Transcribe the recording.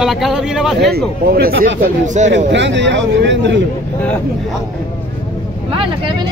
A la casa viene va haciendo. Pobrecito el lucero. Grande ya moviéndolo. Mano, que.